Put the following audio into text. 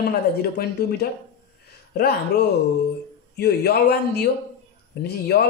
लाँदा 0.2 metre र हाम्रो यो L1 दियो भनेपछि यल।